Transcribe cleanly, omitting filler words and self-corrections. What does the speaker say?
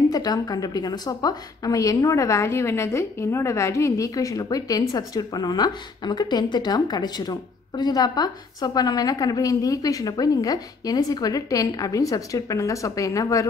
10th term கண்டுபிடிக்கணும். So அப்போ நம்ம என்னோட வேல்யூ என்னது? என்னோட வேல்யூ இந்த ஈக்குவேஷனில் போய் 10 சப்ஸ்டியூட் பண்ணோம்னா நமக்கு 10th term கிடச்சிரும். புரிஞ்சுதாப்பா? ஸோ அப்போ நம்ம என்ன கண்டுபிடி, இந்த ஈக்குவேஷனை போய் நீங்கள் n is equal to 10 அப்படின்னு சப்ஸ்டியூட் பண்ணுங்கள். ஸோ அப்போ என்ன வரும்?